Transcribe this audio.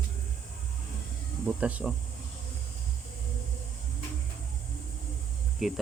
Butas oh. Kita.